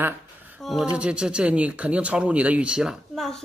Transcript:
我这你肯定超出你的预期了。那是。